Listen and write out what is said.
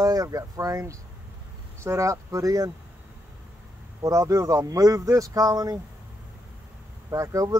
I've got frames set out to put in. What I'll do is I'll move this colony back over